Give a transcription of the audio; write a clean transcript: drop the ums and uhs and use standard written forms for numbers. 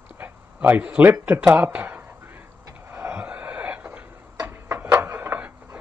I flip the top.